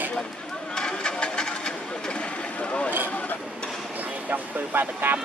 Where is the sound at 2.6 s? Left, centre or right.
Left.